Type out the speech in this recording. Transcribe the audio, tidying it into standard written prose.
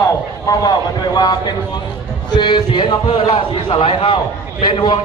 มาเว้ากันด้วยว่าเป็น ชื่อเสียงอำเภอราศีสไลเฮาเป็นห่วง